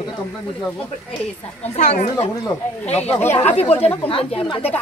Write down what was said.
Complain দিছিলে আকৌ। শুনি লওক, শুনি লওক। আপোনাৰ ঘৰৰ अभी बोल ना, कंप्लेन दिया है।